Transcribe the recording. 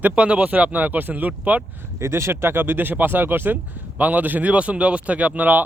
53 বছর আপনারা করছেন লুটপাট, এই দেশের টাকা বিদেশে পাচার করছেন, বাংলাদেশের নির্বাচন ব্যবস্থাকে আপনারা।